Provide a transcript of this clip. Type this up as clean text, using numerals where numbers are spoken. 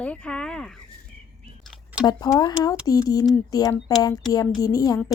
เลยค่ะ บัดพอเฮาตีดิน เตรียมแปลงเตรียมดินอิหยัง